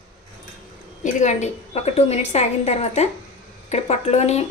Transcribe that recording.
ఇదిగోండి, ఒక 2 మినిట్స్ ఆగిన తర్వాత ఇక్కడ పొట్టలోని